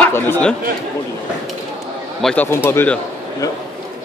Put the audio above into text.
Dann ist, ne? Mach ich davon ein paar Bilder. Ja.